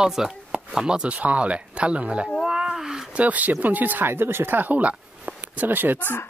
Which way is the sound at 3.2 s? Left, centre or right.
Right.